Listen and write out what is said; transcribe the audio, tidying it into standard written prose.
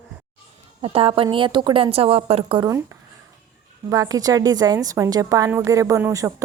आता आपण या तुकड्यांचा वापर करून बाकीच्या डिझाईन्स म्हणजे पान वगैरे बनवू शकतो.